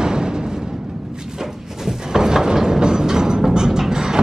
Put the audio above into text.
(no speech)